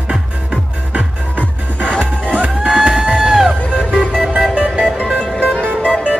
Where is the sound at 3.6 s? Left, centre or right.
Left.